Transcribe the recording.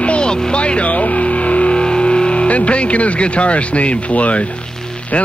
Full of Fido. And Pink and his guitarist named Floyd. And